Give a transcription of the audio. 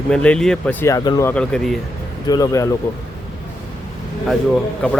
લઈ લઈએ, પછી આગળનું આગળ કરીએ. જો લો ભાઈ, આ લોકો આ જો કપડાં.